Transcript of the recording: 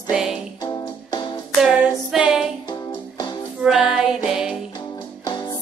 Tuesday, Thursday, Friday.